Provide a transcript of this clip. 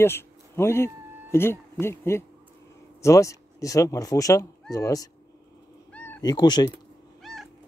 Ешь. Ну иди, иди, иди, иди. Залазь. Иди сюда, Марфуша, залазь. И кушай.